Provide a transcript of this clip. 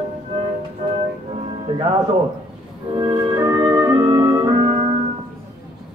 Legato.